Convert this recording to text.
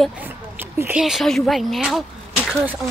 We can't show you right now because.